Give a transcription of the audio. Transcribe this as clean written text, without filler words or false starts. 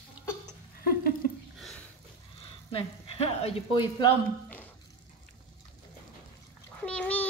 Này, ở dưới bùi plum. Mimi.